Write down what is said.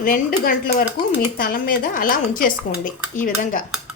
2 గంటల వరకు మీ తల మీద అలా ఉంచేసుకోండి ఈ విధంగా.